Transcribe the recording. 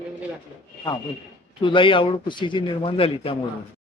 घातलं. हां, पण तुलाही आवड कुस्तीची निर्माण झाली त्यामुळे.